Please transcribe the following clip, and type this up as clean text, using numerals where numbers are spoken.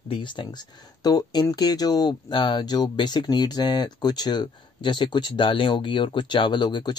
These things. तो इनके जो बेसिक नीड्स हैं, कुछ जैसे कुछ दालें होगी और कुछ चावल हो गए, कुछ।